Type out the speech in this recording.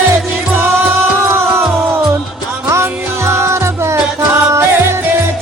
জীবন, আমি আর ব্যথা পেতে।